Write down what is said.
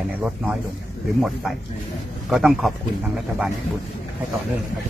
เนี่ยลดน้อยลงหรือหมดไป ก็ต้องขอบคุณทางรัฐบาลญี่ปุ่น ให้ต่อเนื่องนะครับ